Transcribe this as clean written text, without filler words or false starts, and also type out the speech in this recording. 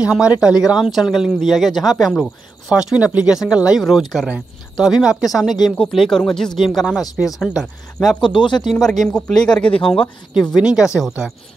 हमारे Telegram channel का link दिया गया, जहां पे हम लोग फास्टविन एप्लीकेशन का लाइव रोज कर रहे हैं। तो अभी मैं आपके सामने गेम को प्ले करूंगा, जिस गेम का नाम है स्पेस हंटर। मैं आपको 2 से 3 बार गेम को प्ले करके दिखाऊंगा कि विनिंग कैसे होता है।